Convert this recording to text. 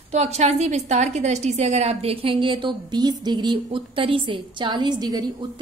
तो अक्षांशीय विस्तार की दृष्टि से अगर आप देखेंगे तो 20 डिग्री उत्तरी से 40 डिग्री